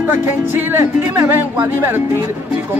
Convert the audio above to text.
Aquí en Chile y me vengo a divertir. Y con